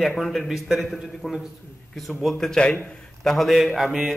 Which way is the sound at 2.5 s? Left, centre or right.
Left.